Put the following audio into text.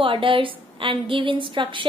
Orders and give instructions.